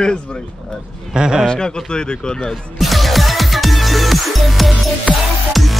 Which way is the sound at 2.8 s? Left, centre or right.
Centre.